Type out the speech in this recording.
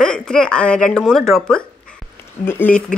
ഇത്തിരി 2-3 drop leaf.